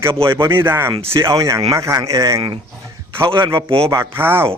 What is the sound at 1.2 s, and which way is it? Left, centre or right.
Speech, right.